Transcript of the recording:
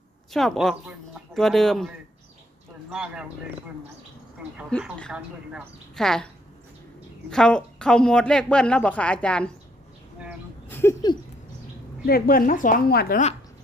ชอบออกตัวเดิม เบิ้ลมาแล้วเลยเบิ้ลนะต้องเขาโครงการเบิ้ลแล้ว ค่ะ เขาโหมดเลขเบิ้ลแล้วบอกค่ะอาจารย์ แม่น เลขเบิ้ลมาสองงวดแล้วเนาะ